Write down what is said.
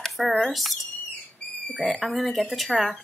First, okay, I'm gonna get the track.